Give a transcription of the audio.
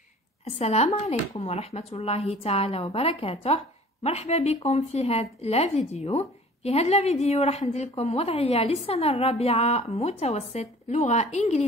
السلام عليكم ورحمة الله تعالى وبركاته. مرحبا بكم في هذا la vidéo. في هذا la vidéo راح ندير لكم وضعية للسنة الرابعة متوسط لغة إنجليزية.